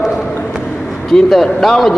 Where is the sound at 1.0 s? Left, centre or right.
Centre.